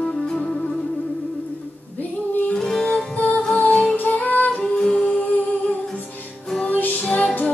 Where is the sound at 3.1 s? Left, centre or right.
Left.